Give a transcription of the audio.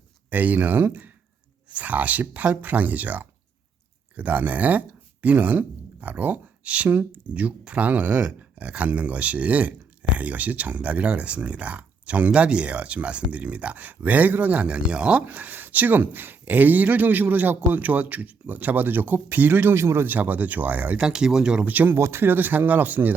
A는 48프랑이죠. 그 다음에 B는 바로 16프랑을 갖는 것이 이것이 정답이라 그랬습니다. 정답이에요. 지금 말씀드립니다. 왜 그러냐면요. 지금 A를 중심으로 잡아도 좋고 B를 중심으로 잡아도 좋아요. 일단 기본적으로 지금 뭐 틀려도 상관없습니다.